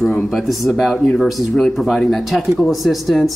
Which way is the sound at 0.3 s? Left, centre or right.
Centre.